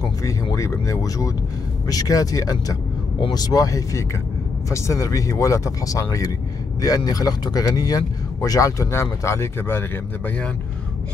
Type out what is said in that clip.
فيه مريب. ابن الوجود، مشكاتي أنت ومصباحي فيك، فاستنر به ولا تفحص عن غيري، لأني خلقتك غنيا وجعلت النعمة عليك بالغة. ابن بيان.